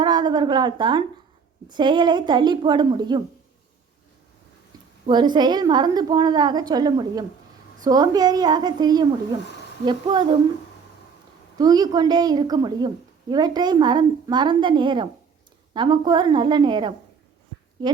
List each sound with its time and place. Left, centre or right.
0.0 s a woman's voice: centre
5.0 s a woman's voice: centre
11.5 s a woman's voice: centre